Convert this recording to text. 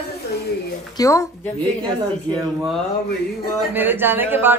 क्यों? ये क्या लग गया? वाह भाई वाह। मेरे जाने के बाद।